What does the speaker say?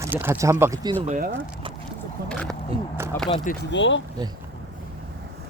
이제 같이 한 바퀴 뛰는 거야. 아빠한테 주고. 네.